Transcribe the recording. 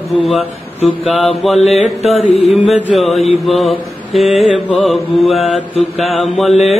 बबुआ तुका मलेटरी में जइब, हे बबुआ तुका मले।